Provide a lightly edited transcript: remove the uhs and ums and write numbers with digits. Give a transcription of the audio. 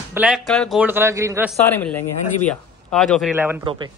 Black colour, gold colour, green colour सारे मिल जाएंगे। हाँ जी भैया, आ जाओ फिर 11 प्रो पे।